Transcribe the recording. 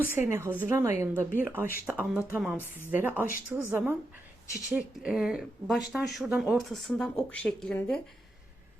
Bu sene Haziran ayında bir açtı, anlatamam sizlere. Açtığı zaman çiçek baştan şuradan ortasından ok şeklinde.